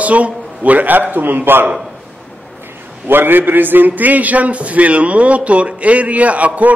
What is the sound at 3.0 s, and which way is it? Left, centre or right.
A man's voice, right.